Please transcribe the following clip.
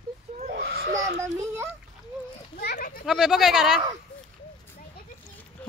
Mamma mia. Ngape boge kare.